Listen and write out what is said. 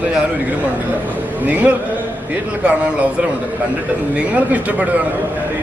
ഞാൻ ഒരിക്കലും പറഞ്ഞിട്ടില്ല. നിങ്ങൾക്ക് തിയേറ്ററിൽ കാണാനുള്ള അവസരമുണ്ട്. കണ്ടിട്ട് നിങ്ങൾക്ക് ഇഷ്ടപ്പെടുകയാണെങ്കിൽ.